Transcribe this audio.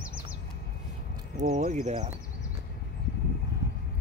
Well, look at that.